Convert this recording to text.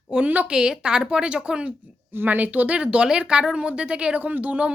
অন্যকে, তারপরে যখন মানে তোদের দলের কারোর মধ্যে থেকে এরকম দু।